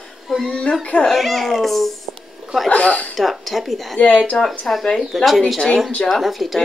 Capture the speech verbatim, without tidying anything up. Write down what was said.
Oh, look at them all. Quite a dark, dark tabby that. Yeah, dark tabby. The Lovely ginger. ginger. Lovely dark.